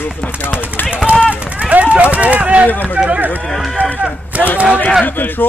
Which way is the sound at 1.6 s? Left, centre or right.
Right.